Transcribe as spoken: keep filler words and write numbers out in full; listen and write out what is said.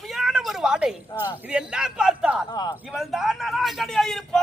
ஒரு வாடை, இது எல்லாம் பார்த்தால் இவள் தான் நலாங்கனியா இருப்பாள்.